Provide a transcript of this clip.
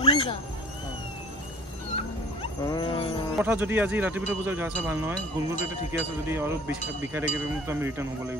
কথা যদি আজি ৰাতিপুৱা পূজাৰ গা চা ভাল নহয়, গুণগুণ এতিয়া ঠিকে আছে, যদি আৰু বিষাই থাকে, তেন্তে আমি ৰিটাৰ্ণ হ'ব লাগিব।